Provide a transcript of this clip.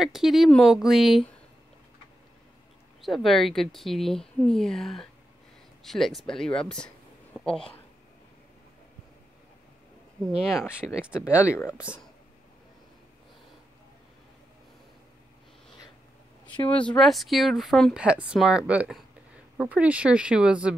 Kitty Moglee. She's a very good kitty. Yeah. She likes belly rubs. Oh. Yeah, she likes the belly rubs. She was rescued from PetSmart, but we're pretty sure she was